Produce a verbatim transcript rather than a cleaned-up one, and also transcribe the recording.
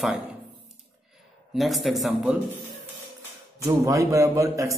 Five. Next example, જો y બરાબર x.